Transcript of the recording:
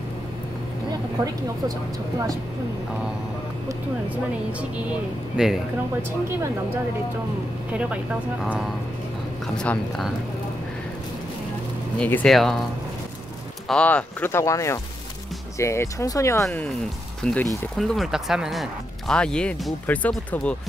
좀 약간 거리낌이 없어 접근하실 분. 보통 요즘에는 인식이 그런 걸 챙기면 남자들이 좀 배려가 있다고 생각하잖아요. 아, 감사합니다. 안녕히 계세요. 아, 그렇다고 하네요. 이제 청소년 분들이 이제 콘돔을 딱 사면은 아, 얘 뭐 벌써부터 뭐.